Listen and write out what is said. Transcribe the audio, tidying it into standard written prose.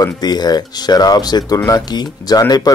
बनती है। शराब से तुलना की जाने पर।